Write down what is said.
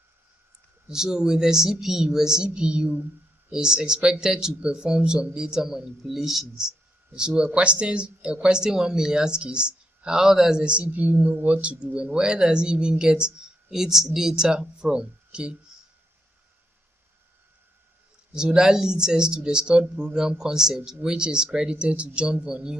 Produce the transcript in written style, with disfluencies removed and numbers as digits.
So with a CPU, a CPU is expected to perform some data manipulations. So a question one may ask is, how does the CPU know what to do, and where does it even get its data from? Okay. So that leads us to the stored program concept, which is credited to John von.